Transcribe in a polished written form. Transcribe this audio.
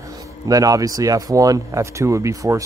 And then obviously F1, F2 would be 4